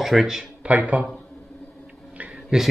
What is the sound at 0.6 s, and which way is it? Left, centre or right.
Speech, right.